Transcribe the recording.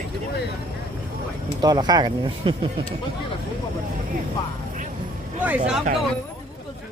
มันต่อราคากันอยู่ 139